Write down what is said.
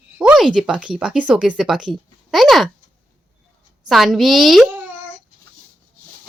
ওই যে পাখি, পাখি শোকেসে পাখি, তাই না সানভি?